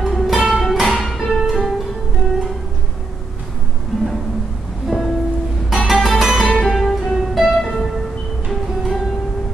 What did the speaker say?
(no speech)